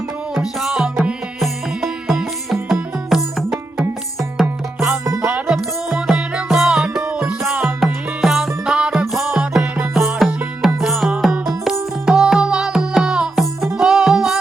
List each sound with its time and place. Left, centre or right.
0.3 s music: centre